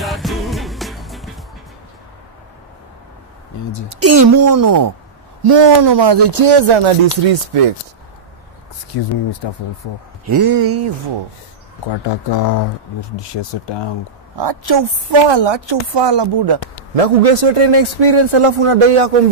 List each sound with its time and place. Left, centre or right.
0.0 s music: centre
3.9 s a woman's voice: right
8.9 s speech: left
10.3 s a woman's voice: right
11.9 s speech: left
14.3 s a woman's voice: right
16.9 s a man's voice: right